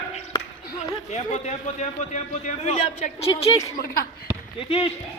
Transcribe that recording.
Tempo, tempo, tempo, tempo, tempo. Öyle yapacaktım. Çık çık. Yetiş.